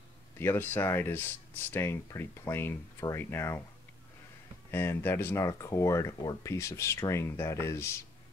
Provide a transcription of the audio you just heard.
The other side is staying pretty plain for right now. And that is not a cord or piece of string, that is